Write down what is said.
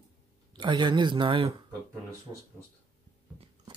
А я не знаю. Под пылесос просто.